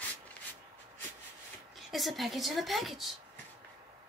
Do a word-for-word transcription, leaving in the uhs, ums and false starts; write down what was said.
It's a package in a package.